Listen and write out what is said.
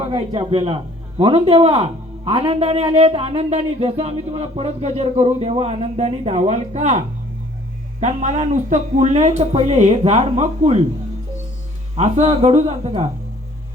बघायचे आपल्याला. म्हणून देवा आनंदाने आलेत, आनंदाने. जसं आम्ही तुम्हाला परत गजर करू, देवा आनंदाने धावाल का? कारण मला नुसतं कुल नाही तर पहिले हे झाड मग कुल, असं घडू चालतं का?